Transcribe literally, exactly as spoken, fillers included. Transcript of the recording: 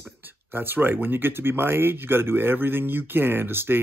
That's right. When you get to be my age, you gotta do everything you can to stay